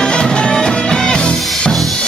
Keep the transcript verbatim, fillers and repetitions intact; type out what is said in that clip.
(no speech)